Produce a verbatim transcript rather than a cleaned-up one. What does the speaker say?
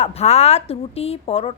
ভাত, রুটি, পরোটা।